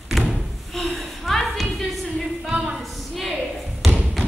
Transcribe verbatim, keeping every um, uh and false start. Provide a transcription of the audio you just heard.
I think there's some new foam on the seat.